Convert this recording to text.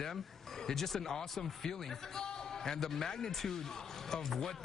Them, it's just an awesome feeling. And the magnitude of what